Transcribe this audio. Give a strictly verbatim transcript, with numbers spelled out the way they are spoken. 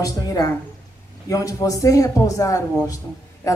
Washington irá. E onde você repousar, Washington,